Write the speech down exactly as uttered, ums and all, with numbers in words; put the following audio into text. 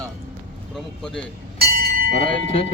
પ્રમુખ પદે વરાયેલ છે.